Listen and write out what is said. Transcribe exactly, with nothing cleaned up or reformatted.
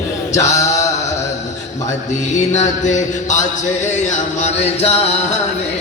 জান মদিনাতে আছে আমার জানে।